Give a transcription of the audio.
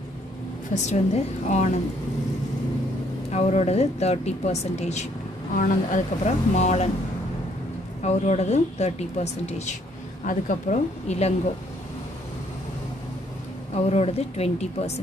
First வந்து ஆனந்த், அவரோடது 30% ஆனந்த். அதுக்கப்புறம் மாலன், அவரோடது 30%. அதுக்கப்புறம் இளங்கோ, அவரோடது 20%.